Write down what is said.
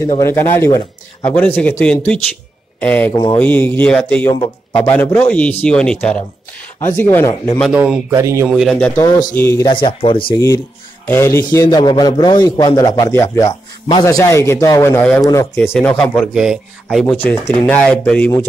Con el canal. Y bueno, acuérdense que estoy en Twitch como YT-Papano Pro y sigo en Instagram. Así que bueno, les mando un cariño muy grande a todos y gracias por seguir eligiendo a Papano Pro y jugando las partidas privadas. Más allá de que todo, bueno, hay algunos que se enojan porque hay muchos stream sniper y mucha